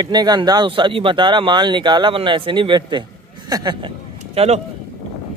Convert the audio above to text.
बैठने का अंदाज उस्ताद जी बता रहा, माल निकाला वरना ऐसे नहीं बैठते। चलो।